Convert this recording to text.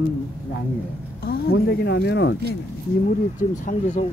양이에요. 뭔 얘기냐면은 이 물이 지금 상지에서.